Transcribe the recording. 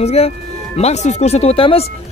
Maxsus ko'rsatib o'tamiz.